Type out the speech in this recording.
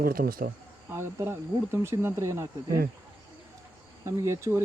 ಗೂಡು ತುಂಬಿಸ್ತಾವೆ. ಆ ಥರ ಗೂಡು ತುಂಬಿಸಿದ ನಂತರ ಏನಾಗ್ತೈತಿ, ನಮಗೆ ಹೆಚ್ಚುವರಿ.